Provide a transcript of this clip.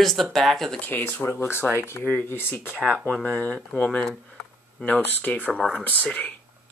Here's the back of the case, what it looks like. Here you see Catwoman, no escape from Arkham City.